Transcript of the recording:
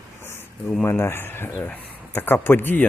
У мене така подія.